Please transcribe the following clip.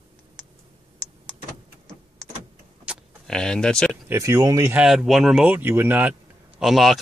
And that's it. If you only had one remote, you would not unlock,